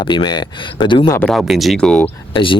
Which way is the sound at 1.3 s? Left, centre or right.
Centre.